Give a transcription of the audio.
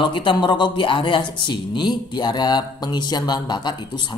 Kalau kita merokok di area sini, di area pengisian bahan bakar itu sangat